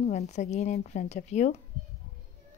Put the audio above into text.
Once again in front of you.